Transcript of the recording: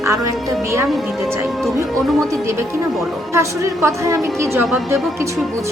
আরো একটা বিয়ে আমি দিতে চাই, তুমি অনুমতি দেবে কিনা বলো। শাশুড়ির কথায় আমি কি জবাব দেব কিছুই বুঝি।